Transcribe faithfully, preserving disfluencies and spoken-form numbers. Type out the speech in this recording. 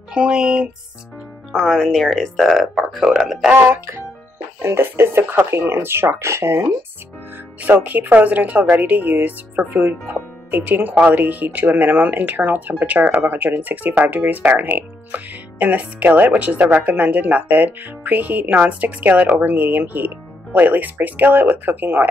Points. Um, and there is the barcode on the back. And this is the cooking instructions. So keep frozen until ready to use. For food safety and quality, heat to a minimum internal temperature of a hundred sixty-five degrees Fahrenheit. In the skillet, which is the recommended method, preheat nonstick skillet over medium heat. Lightly spray skillet with cooking oil.